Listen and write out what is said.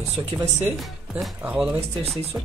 Isso aqui vai ser, né? A roda vai ser isso aqui.